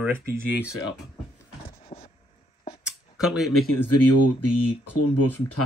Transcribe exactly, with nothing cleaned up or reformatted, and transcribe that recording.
F P G A setup. Currently making this video, the clone boards from